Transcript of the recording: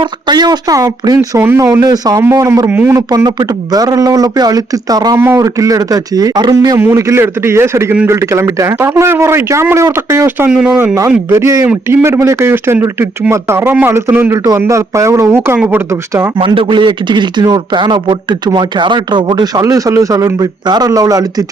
கையை வச்சிட்டான் அப்படின்னு சொன்ன உடனே சம்பவம் நம்பர் 3 பண்ண போயிட்டு வேற லெவல்ல போய் அழுத்தி தராம ஒரு கில் எடுத்தாச்சு. அருமையா 3 கில் எடுத்துட்டு ஏஸ் அடிக்கணும்னு சொல்லிட்டு கிளம்பிட்டேன். தலைவரை கேமலே ஒருத்த கை வச்சிட்டான்னு சொன்னோன்னே நான் பெரிய என் டீம்மேட் மேலேயே கை வச்சிட்டேன்னு சொல்லிட்டு சும்மா தரமா அழுத்தணும்னு சொல்லிட்டு வந்து அது பயவுல ஊக்காங்க போட்டு தப்பிச்சிட்டான். மண்டைக்குள்ளேயே கிச்சு கிச்சு கிச்சுன்னு ஒரு பேனை போட்டு சும்மா கேரக்டரை போட்டு சல்லு சல்லு சல்லுன்னு போய் வேற லெவலில் அழுத்தி.